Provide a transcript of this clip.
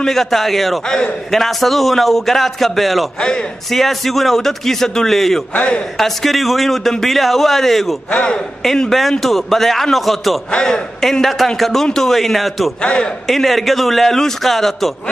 Dulmiga taageero, ganacsaduhuna uu garaadka beelo, siyaasiguna uu dadkiisa dulleeyo, askarigu inuu dembiilaha u adeego, in beentu badeeco noqoto, in dhaqanka dhuuntu weynaato, in ergadu laaluush qaadato.